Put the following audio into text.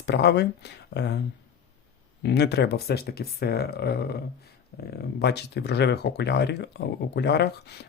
Справи. Не треба все ж таки все бачити в рожевих окулярах.